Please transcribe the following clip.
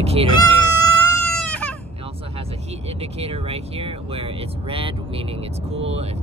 Indicator here. It also has a heat indicator right here where it's red, meaning it's cool. If